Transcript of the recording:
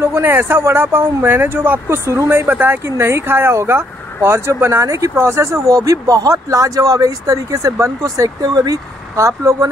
लोगों ने ऐसा वड़ा पाव मैंने जो आपको शुरू में ही बताया कि नहीं खाया होगा, और जो बनाने की प्रोसेस है वो भी बहुत लाजवाब है। इस तरीके से बन को सेकते हुए भी आप लोगों ने।